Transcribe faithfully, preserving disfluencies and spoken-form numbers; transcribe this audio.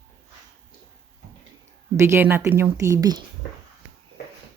Bigay natin yung T V.